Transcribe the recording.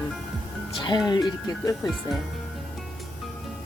잘 이렇게 끓고 있어요.